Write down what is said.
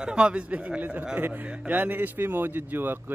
ما في speak English، okay. يعني إيش في موجود جوا؟